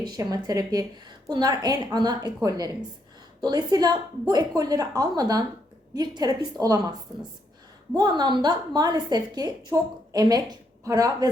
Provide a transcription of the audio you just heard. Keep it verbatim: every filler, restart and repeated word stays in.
Şema terapi, bunlar en ana ekollerimiz. Dolayısıyla bu ekolleri almadan bir terapist olamazsınız. Bu anlamda maalesef ki çok emek, para ve